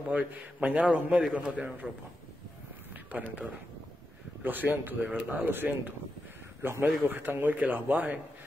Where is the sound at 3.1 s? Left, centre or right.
Right.